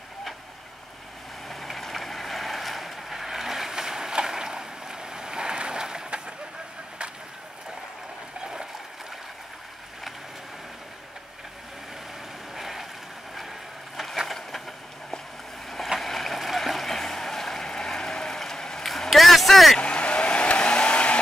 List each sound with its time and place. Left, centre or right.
1.5 s boat: centre; by 6.3 s right
12.5 s boat: centre
14.2 s a sound: centre
16.0 s boat: centre
18.9 s a sound: centre
19.8 s car: left